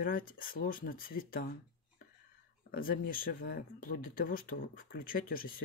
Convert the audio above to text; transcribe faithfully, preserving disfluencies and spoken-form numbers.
Сложно цвета, замешивая вплоть до того, что включать уже.